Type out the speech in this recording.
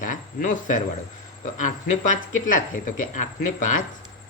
નો સરવાળો. તો 8 ને 5 કેટલા થાય? તો કે 8 ને 5.